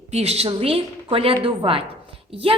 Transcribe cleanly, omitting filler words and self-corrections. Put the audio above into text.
Пішли колядувати. Як